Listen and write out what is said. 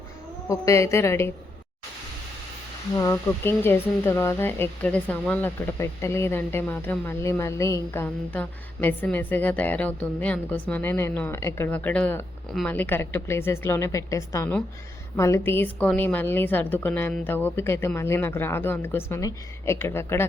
పప్పు అయితే ready. Cooking చేసిన తర్వాత ఎక్కడ సామాన్లు అక్కడ పెట్టలేదంటే మాత్రం మళ్ళీ మళ్ళీ ఇంకా అంతా మెస్సి మెస్సిగా తయారవుతుంది. అందుకోసమనే నేను ఎక్కడక్కడ మళ్ళీ కరెక్ట్ ప్లేసెస్లోనే పెట్టేస్తాను. మళ్ళీ తీసుకొని మళ్ళీ సర్దుకునేంత ఓపిక అయితే మళ్ళీ నాకు రాదు. అందుకోసమనే ఎక్కడికక్కడ.